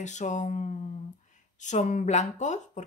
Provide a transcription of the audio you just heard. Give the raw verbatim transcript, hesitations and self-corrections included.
Son, son blancos, porque